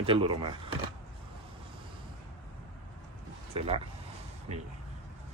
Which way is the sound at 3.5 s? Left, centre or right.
Centre.